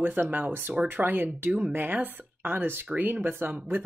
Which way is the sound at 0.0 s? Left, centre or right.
Right.